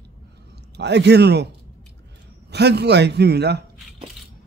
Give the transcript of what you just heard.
알캔으로 팔 수가 있습니다.